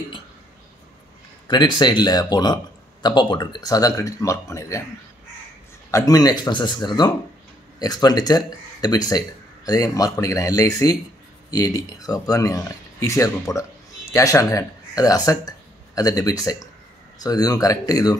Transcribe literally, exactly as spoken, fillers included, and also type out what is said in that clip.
Credit சைடில் போகணும், தப்பாக போட்டிருக்கு. ஸோ அதான் கிரெடிட் மார்க் பண்ணியிருக்கேன். அட்மின் எக்ஸ்பென்சஸ்ங்கிறதும் expenditure debit side, அதே மார்க் பண்ணிக்கிறேன். எல்ஐசி ஏடி. ஸோ அப்போ தான் ஈஸியாக இருக்கும் போட. Cash on hand அது அசட், அது debit side. So இதுவும் கரெக்டு, இதுவும்.